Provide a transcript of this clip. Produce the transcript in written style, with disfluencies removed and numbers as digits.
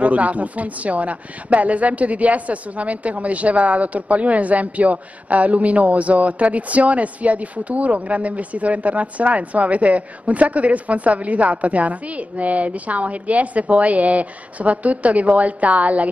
Di tutti. Funziona. Beh, l'esempio di DS è assolutamente, come diceva il dottor Paolini, un esempio luminoso. Tradizione, sfida di futuro, un grande investitore internazionale, insomma avete un sacco di responsabilità, Tatiana. Sì, diciamo che DS poi è soprattutto rivolta alla